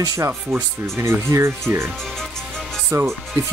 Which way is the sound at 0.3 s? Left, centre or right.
Right.